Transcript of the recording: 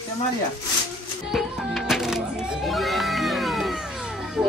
Amalia.